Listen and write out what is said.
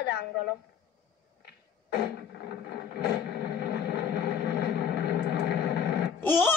D'angolo.